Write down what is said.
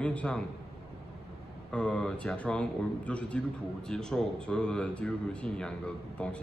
面上，假装我就是基督徒，接受所有的基督徒信仰的东西。